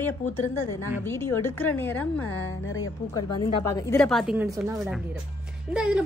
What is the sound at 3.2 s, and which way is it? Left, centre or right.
A woman's voice, centre.